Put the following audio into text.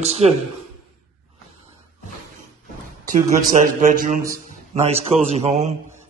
Looks good. Two good sized bedrooms, nice cozy home.